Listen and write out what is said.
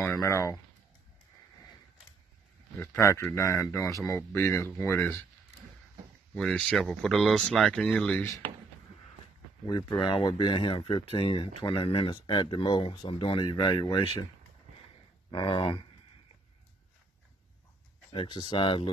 On him at all. It's Patrick down doing some obedience with his shepherd. Put a little slack in your leash. I will be in here 15, 20 minutes at the most. I'm doing the evaluation. Exercise a little.